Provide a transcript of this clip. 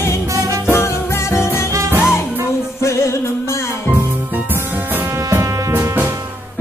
Ain't never caught a rabbit and you ain't no friend of mine.